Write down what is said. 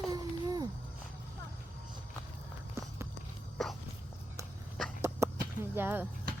Yawm,